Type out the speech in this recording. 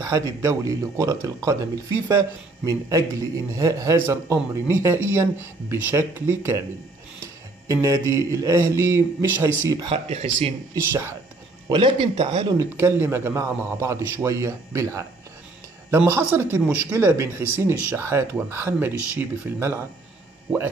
الاتحاد الدولي لكرة القدم الفيفا من أجل إنهاء هذا الأمر نهائيا بشكل كامل. النادي الأهلي مش هيسيب حق حسين الشحات، ولكن تعالوا نتكلم يا جماعة مع بعض شوية بالعقل. لما حصلت المشكلة بين حسين الشحات ومحمد الشيبي في الملعب.